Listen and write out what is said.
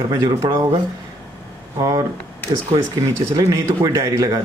घर में जरूर पड़ा होगा, और इसको इसके नीचे चले, नहीं तो कोई डायरी लगा।